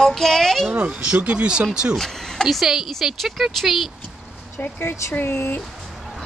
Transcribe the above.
Okay? No, she'll give you some too. You say trick or treat. Trick or treat.